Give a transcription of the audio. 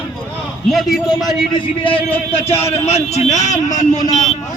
মোদি, তোমার ED CBI এর অত্যাচার মানছি না, মানবো না।